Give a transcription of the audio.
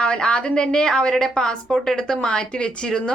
ആദ്യം തന്നെ അവരുടെ പാസ്പോർട്ട് എടുത്ത് മാറ്റി വെച്ചിരുന്നു.